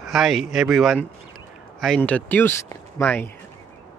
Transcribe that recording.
Hi everyone, I introduced my